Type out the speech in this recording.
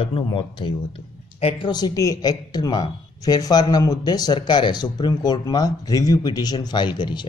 મોત થયું હતું. એટ્રોસિટી એક્ટમાં ફેરફારના મુદ્દે સરકારે સુપ્રીમ કોર્ટમાં review petition file કરી છે.